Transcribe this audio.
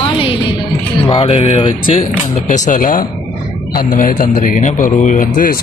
வாழை இலையில வச்சு அந்த பெசலாக அந்த மாதிரி தந்திருக்கீங்க. இப்போ ரூபி வந்து.